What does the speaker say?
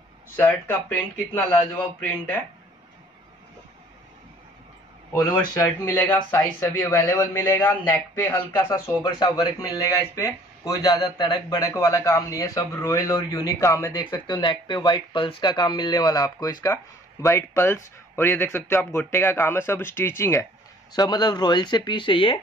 Shirt का print कितना लाजवाब प्रिंट है। All over shirt मिलेगा, साइज सभी अवेलेबल मिलेगा। नेक पे हल्का सा सोबर सा वर्क मिलेगा इस पे, कोई ज्यादा तड़क भड़क वाला काम नहीं है, सब रॉयल और यूनिक काम है। देख सकते हो नेक पे व्हाइट पल्स का काम मिलने वाला आपको इसका, व्हाइट पल्स। और ये देख सकते हो आप गोट्टे का काम है, सब स्टिचिंग है, सब मतलब रॉयल से पीस है ये।